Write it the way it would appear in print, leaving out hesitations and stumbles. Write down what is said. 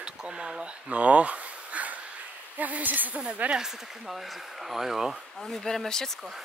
Malé. No. Já vím, že se to nebere asi také malé hříbky. A jo. Ale my bereme všecko.